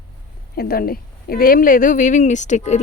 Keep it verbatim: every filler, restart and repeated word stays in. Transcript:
ఇదండి, ఇదేం లేదు, వీవింగ్ మిస్టేక్.